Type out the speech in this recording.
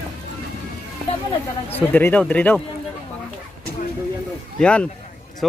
So diri daw, diri daw. Yan. So